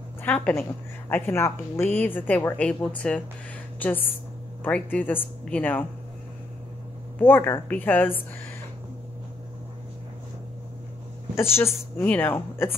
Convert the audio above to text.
happening. I cannot believe that they were able to just break through this, you know, border, because it's just, you know, it's